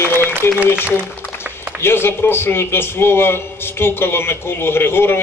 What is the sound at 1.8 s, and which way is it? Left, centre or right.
A man's voice, left.